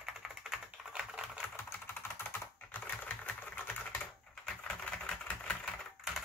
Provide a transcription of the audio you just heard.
(no speech)